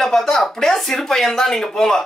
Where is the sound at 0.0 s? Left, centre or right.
Centre.